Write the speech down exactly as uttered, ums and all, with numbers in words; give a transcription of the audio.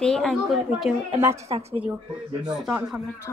Today I'm going to be doing a Match Attax video, starting from the top.